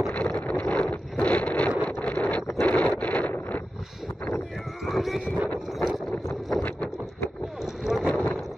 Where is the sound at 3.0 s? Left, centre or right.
Left.